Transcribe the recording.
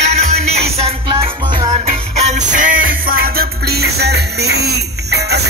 On her knees and clasp her hand and say, Father, please help me.